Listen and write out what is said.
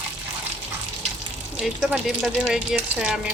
এই তো আমার ডিম ভাজি হয়ে গিয়েছে। আমি।